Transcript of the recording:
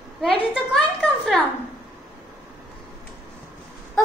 Where did the coin come from?